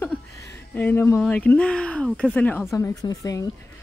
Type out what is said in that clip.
And I'm like, no, because then it also makes me sing.